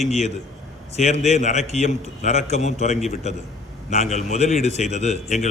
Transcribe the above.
நீங்கியது. சேர்ந்தே நரக்கமும் தொடங்கிவிட்டது. நாங்கள் முதலீடு செய்தது எங்கள்.